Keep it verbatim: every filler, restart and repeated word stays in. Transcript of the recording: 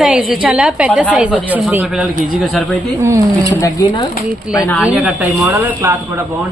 Size చాలా పెద్ద size వచ్చింది. పిల్లలకి ఈజీగా సరిపోయింది. With legging. With పైన ఆలియా cut model, cloth కూడా బాగుంటుంది.